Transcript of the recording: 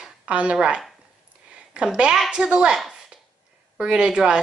on the right. Come back to the left. We're going to draw a